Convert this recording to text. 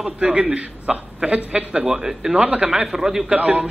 جنش. صح، في حتة أجواء. النهارده كان معايا في الراديو كابتن.